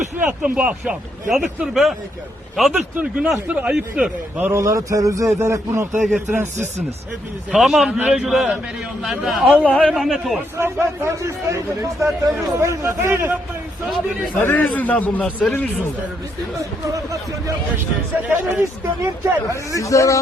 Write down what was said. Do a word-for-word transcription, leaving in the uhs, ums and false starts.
Yattım bu akşam. Yazıktır be. Yazıktır, günahtır, ayıptır. Baroları terörize ederek bu noktaya getiren sizsiniz. Tamam, güle güle. Allah'a emanet ol. Ben terörist değilim. Bizler terörist değiliz. Değiliz. Senin yüzünden bunlar, senin yüzünden. Bize terörist denirken Size.